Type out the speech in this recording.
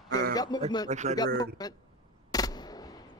Okay, we got movement. We got movement.